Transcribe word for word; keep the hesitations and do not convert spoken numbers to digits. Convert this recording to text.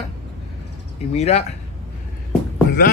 Y mira, ¿verdad?